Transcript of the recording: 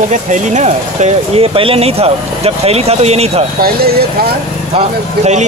हो गया थैली ना, तो ये पहले नहीं था, जब थैली था तो ये नहीं था। पहले ये था। हाँ, थैली।